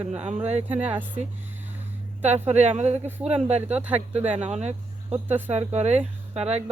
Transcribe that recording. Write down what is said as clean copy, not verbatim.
আমরা এখানে আসি, তারপরে আমাদেরকে পুরান বাড়িতেও থাকতে দেয় না, অনেক অত্যাচার করে তারা।